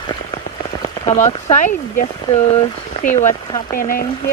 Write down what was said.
Come outside just to see what's happening here.